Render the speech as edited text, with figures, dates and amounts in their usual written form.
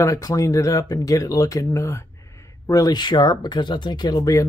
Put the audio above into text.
Going to clean it up and get it looking really sharp because I think it'll be a